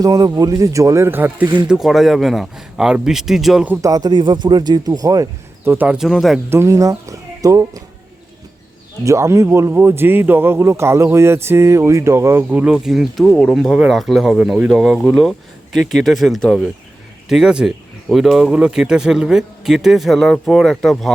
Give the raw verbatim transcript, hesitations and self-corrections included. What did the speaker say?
তোমাদের বলি যে জলের ঘাটতি কিন্তু করা যাবে না। আর বৃষ্টির জল খুব তাড়াতাড়ি ইভাপোরেট যেহেতু হয়, তো তার জন্য তো একদমই না। তো আমি বলবো যেই ডগাগুলো কালো হয়ে যাচ্ছে ওই ডগাগুলো কিন্তু ওরমভাবে রাখলে হবে না, ওই ডগাগুলোকে কেটে ফেলতে হবে, ঠিক আছে? ওই ডগাগুলো কেটে ফেলবে। কেটে ফেলার পর একটা।